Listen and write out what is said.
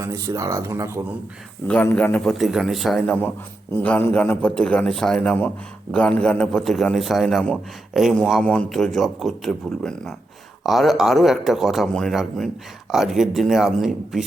গণেশের আরাধনা করুন। গান গণপতি গণেশায় নমঃ, গান গণপতি গণেশায় নমঃ, গান গণপতি গণেশায় নমঃ, এই মহামন্ত্র জপ করতে ভুলবেন না। আর আরও একটা কথা মনে রাখবেন, আজকের দিনে আপনি।